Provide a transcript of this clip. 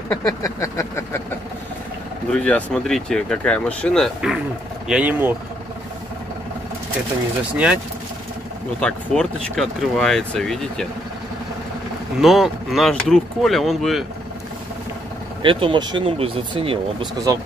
Друзья, смотрите, какая машина. Я не мог это не заснять. Вот так форточка открывается, видите? Но наш друг Коля, он бы эту машину бы заценил. Он бы сказал: